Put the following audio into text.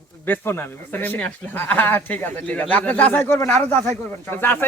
বেচবো না আমি, বুঝছেন, এমনি আসলাম। ঠিক আছে, ঠিক আছে, আপনি যাচাই করবেন, আরো যাচাই করবেন, সমস্যা নাই। যাচাই।